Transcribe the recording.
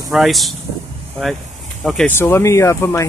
Price, right? Okay, so let me put my